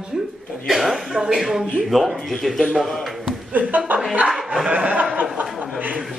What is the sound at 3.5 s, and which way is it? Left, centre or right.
Speech, right.